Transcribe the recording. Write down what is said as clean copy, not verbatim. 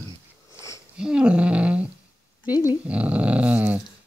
Really?